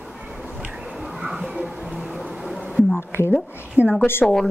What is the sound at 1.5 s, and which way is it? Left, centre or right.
Music, right.